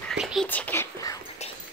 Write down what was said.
I need to get Melody.